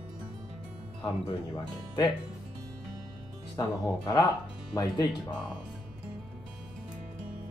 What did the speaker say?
半分に分けて下の方から巻いていきます。